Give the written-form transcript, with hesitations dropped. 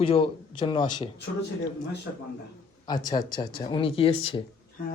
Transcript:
পুজোর জন্য আসে? ছোট ছেলে মহেশ্বর পান্ডা। আচ্ছা আচ্ছা আচ্ছা, উনি কি এসছে? হ্যাঁ।